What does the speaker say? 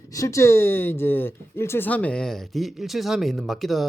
실제 이제 173에 D173에 있는 마키다.